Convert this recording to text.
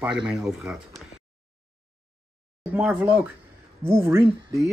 Spider-Man overgaat. Marvel ook. Wolverine, de